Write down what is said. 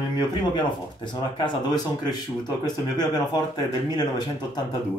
Il mio primo pianoforte, sono a casa dove sono cresciuto, questo è il mio primo pianoforte del 1982.